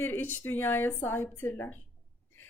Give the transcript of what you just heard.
Bir iç dünyaya sahiptirler.